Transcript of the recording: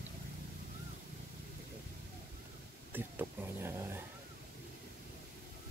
Tiếp tục mọi nhà ơi.